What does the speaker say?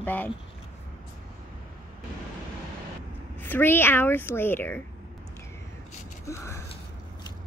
Bed. 3 hours later.